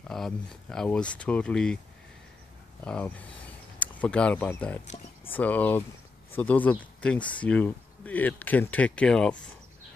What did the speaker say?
I was totally forgot about that. So those are the things it can take care of.